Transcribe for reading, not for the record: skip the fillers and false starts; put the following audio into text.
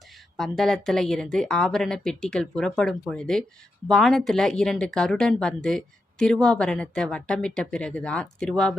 பந்தளத்தில் இருந்து ஆபரண பெட்டிகள் புறப்படும் பொழுது வானத்தில் 2 கருடன் வந்து திருவாபரணத்தை வட்டமிட்ட பிறகுதான்.